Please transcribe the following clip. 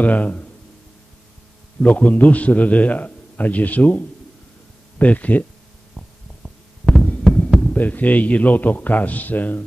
Lo condussero a Gesù perché egli lo toccasse.